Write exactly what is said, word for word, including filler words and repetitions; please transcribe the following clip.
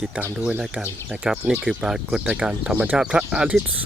ติดตามด้วยแล้วกันนะครับ นี่คือปรากฏการณ์ธรรมชาติพระอาทิตย์